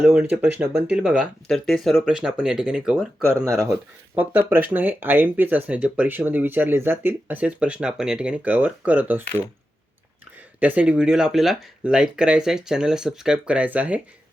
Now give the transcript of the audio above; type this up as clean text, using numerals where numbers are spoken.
गणिताचे प्रश्न बनतील बघा, तर ते सर्व प्रश्न आपण या ठिकाणी कव्हर करणार आहोत. फक्त प्रश्न हे IMPच असणार, जे परीक्षेमध्ये विचारले जातील असेच प्रश्न आपण या ठिकाणी कव्हर करत असतो. त्यासाठी व्हिडिओला आपल्याला लाईक करायचं आहे, चॅनलला सबस्क्राईब करायचं आहे.